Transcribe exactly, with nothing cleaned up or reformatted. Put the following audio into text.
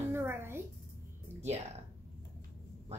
The right way? Yeah. My